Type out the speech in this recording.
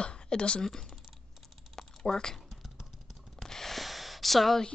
It doesn't work. So.